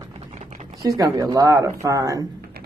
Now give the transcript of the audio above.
She's going to be a lot of fun.